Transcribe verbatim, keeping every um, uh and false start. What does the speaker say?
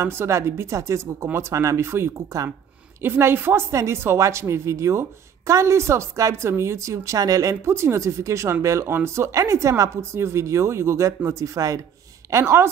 So that the bitter taste go come out am before you cook am. If na your first time this for watch me video, kindly subscribe to my YouTube channel and put your notification bell on so anytime I put new video, you go get notified. And also